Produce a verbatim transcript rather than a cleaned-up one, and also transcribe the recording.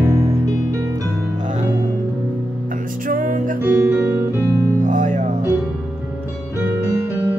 Ah, I'm stronger. Aya.